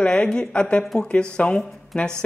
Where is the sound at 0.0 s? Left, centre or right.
Left.